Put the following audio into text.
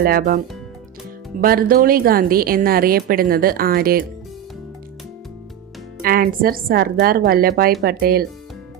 കലാപം. ബർദോളി ഗാന്ധി എന്നറിയപ്പെടുന്നത് ആര്? ആൻസർ സർദാർ വല്ലഭായ് പട്ടേൽ.